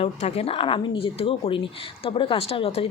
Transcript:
থাকে না, আর আমি নিজের থেকেও করিনি। তারপরে কাজটা যথারীতি।